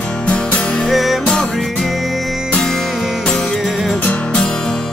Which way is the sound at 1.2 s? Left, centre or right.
Centre.